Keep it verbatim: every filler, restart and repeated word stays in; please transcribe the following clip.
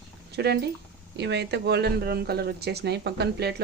చూడండి, ఇవైతే golden brown colour వచ్చేసినాయి. పక్కన ప్లేట్లో.